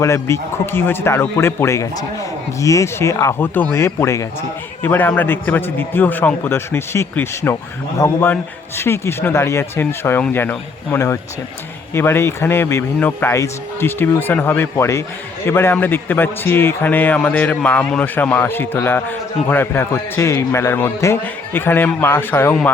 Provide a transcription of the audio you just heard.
বলে বৃক্ষ কী হয়েছে তার উপরে পড়ে গেছে, গিয়ে সে আহত হয়ে পড়ে গেছে। এবারে আমরা দেখতে পাচ্ছি দ্বিতীয় সংপ্রদর্শনী শ্রীকৃষ্ণ, ভগবান শ্রীকৃষ্ণ দাঁড়িয়ে আছেন স্বয়ং যেন মনে হচ্ছে। এবারে এখানে বিভিন্ন প্রাইজ ডিস্ট্রিবিউশন হবে পরে। এবারে আমরা দেখতে পাচ্ছি এখানে আমাদের মা মনসা, মা শীতলা ঘোরাফেরা করছে এই মেলার মধ্যে। এখানে মা স্বয়ং মা।